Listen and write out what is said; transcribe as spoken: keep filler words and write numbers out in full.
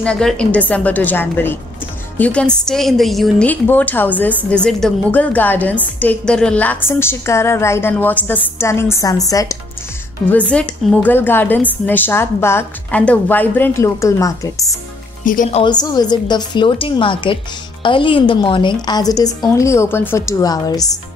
Srinagar in December to January. You can stay in the unique boat houses, visit the Mughal gardens, take the relaxing shikara ride and watch the stunning sunset. Visit Mughal Gardens, Nishat Bagh and the vibrant local markets. You can also visit the floating market early in the morning as it is only open for two hours.